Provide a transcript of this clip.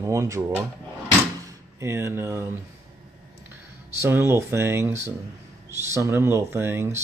One drawer, and some of the little things and some of them little things.